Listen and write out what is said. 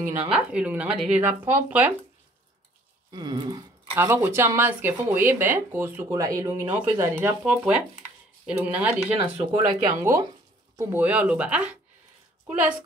Elongi na nga déjà eza propre. Avant kotia masque, faut koyeba kosukola elongi na yo, mpo ezala déjà propre. Elongi na nga déjà nasokolaki yango, mpo boyo aloba: "Ah, kula."